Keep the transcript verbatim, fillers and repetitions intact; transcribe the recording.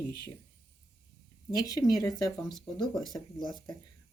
Якщо мій рецепт вам сподобався, будь ласка,